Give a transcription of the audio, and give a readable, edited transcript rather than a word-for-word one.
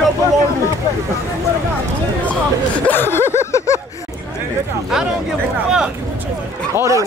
I don't give a fuck. Oh, they